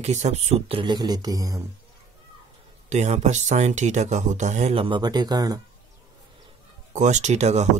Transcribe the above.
कि सब सूत्र लिख लेते हैं हम। तो यहाँ पर साइन थीटा का होता है लंबा बटे कर्ण, कॉस थीटा का होता।